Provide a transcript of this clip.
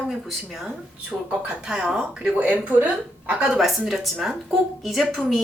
사용해 보시면 좋을 것 같아요. 그리고 앰플은 아까도 말씀드렸지만 꼭 이 제품이